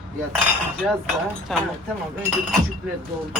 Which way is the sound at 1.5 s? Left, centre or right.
Centre.